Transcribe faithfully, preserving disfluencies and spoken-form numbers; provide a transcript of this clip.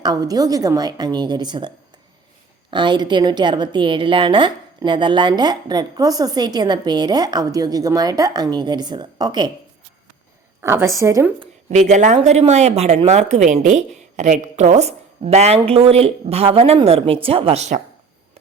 ഔദ്യോഗികമായി അംഗീകരിച്ചത്? ആയിരത്തി എണ്ണൂറ്റി അറുപത്തി ഏഴിലാണ് Netherland red cross society എന്ന പേര് ഔദ്യോഗികമായിട്ട് അംഗീകരിച്ചത്. ഓക്കെ. അവശരും വികലാംഗരുമായ ഭടന്മാർക്ക് വേണ്ടി റെഡ് ക്രോസ് ബാംഗ്ലൂരിൽ ഭവനം നിർമ്മിച്ച വർഷം?